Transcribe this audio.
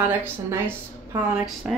Products, a nice Pollenex.